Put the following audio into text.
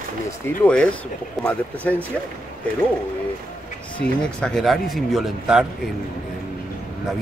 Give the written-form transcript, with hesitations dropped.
Mi estilo es un poco más de presencia, pero sin exagerar y sin violentar la